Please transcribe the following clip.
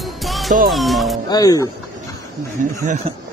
Tonno. Ehi.